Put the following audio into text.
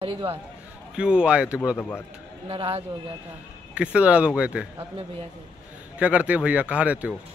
हरिद्वार। क्यों आए थे मुरादाबाद? नाराज हो गया था। किससे नाराज हो गए थे? अपने भैया से। क्या करते हैं भैया, कहाँ रहते हो?